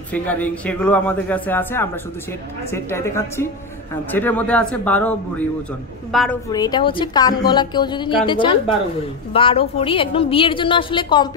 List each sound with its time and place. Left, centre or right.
0.1 s a woman's voice: centre
6.5 s a woman's voice: centre